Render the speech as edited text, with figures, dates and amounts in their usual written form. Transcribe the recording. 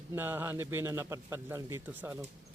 Na honeybee na napadpad lang dito sa ano.